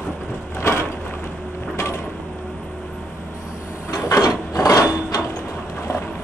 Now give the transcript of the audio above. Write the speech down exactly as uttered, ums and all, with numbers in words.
(no speech)